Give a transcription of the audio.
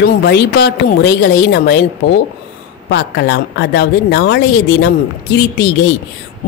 வழிபாட்டு முறைகளை நம்ம இப்போ பார்க்கலாம். அதாவது நாளைய தினம் கிருத்திகை.